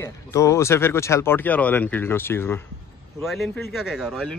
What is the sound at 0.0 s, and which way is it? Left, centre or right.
Speech, centre.